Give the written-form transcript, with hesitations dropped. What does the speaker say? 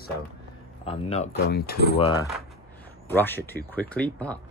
So I'm not going to rush it too quickly, but